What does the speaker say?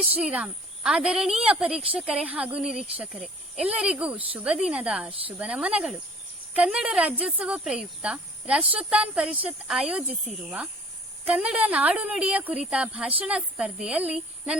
ಶ್ರೀರಾಮ್. ಆದರಣೀಯ ಪರೀಕ್ಷಕರೇ ಹಾಗೂ ನಿರೀಕ್ಷಕರೇ, ಎಲ್ಲರಿಗೂ ಶುಭ ದಿನದ ಶುಭ ನಮನಗಳು. ಕನ್ನಡ ರಾಜ್ಯೋತ್ಸವ ಪ್ರಯುಕ್ತ ರಾಷ್ಟ್ರೋತ್ಥಾನ್ ಪರಿಷತ್ ಆಯೋಜಿಸಿರುವ ಕನ್ನಡ ನಾಡುನುಡಿಯ ಕುರಿತ ಭಾಷಣ ಸ್ಪರ್ಧೆಯಲ್ಲಿ ನನ್ನ